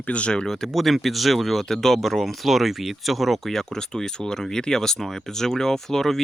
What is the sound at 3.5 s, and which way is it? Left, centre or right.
Speech, centre.